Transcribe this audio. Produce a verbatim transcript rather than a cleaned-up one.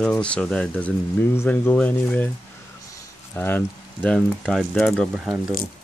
So that it doesn't move and go anywhere, and then tie that rubber handle.